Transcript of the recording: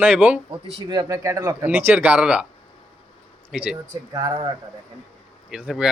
এবং অতি শীঘ্রই আপনার ক্যাটালগটা নিচের গারারা, এই যে এটা হচ্ছে গারারাটা দেখেন, এটা থাকবে।